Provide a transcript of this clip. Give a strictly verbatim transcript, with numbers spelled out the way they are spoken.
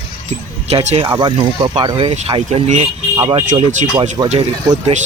গেছে। আবার নৌকা পার হয়ে সাইকেল নিয়ে আবার চলেছি বজবজের উদ্দেশ্যে।